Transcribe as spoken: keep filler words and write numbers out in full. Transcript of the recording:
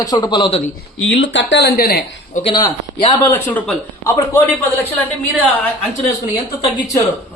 లక్షల రూపాయలు అవుతుంది ఈ ఇల్లు కట్టాలంటేనే, ఓకేనా? యాభై లక్షల రూపాయలు. అప్పుడు కోటి పది లక్షలు అంటే మీరే అంచనా వేసుకుని ఎంత తగ్గించారు.